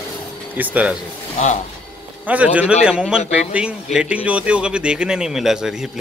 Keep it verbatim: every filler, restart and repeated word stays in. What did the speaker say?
इस तरह से। हाँ हाँ सर, जनरली अमूमन प्लेटिंग प्लेटिंग जो होती है वो कभी देखने नहीं मिला सर ये।